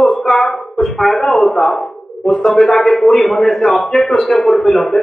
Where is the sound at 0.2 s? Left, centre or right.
Centre.